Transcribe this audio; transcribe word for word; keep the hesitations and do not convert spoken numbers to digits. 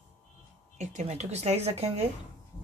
एक टमाटो की स्लाइस रखेंगे।